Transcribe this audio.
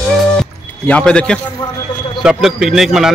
यहाँ पे देखिए सब लोग पिकनिक मनाने।